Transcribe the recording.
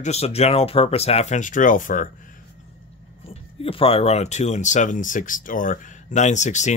Just a general purpose half-inch drill for, you could probably run a 2 and 7/6 or 9/16.